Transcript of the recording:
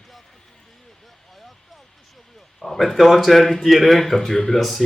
Ahmet Kavakçı her gittiği yere renk katıyor. Biraz.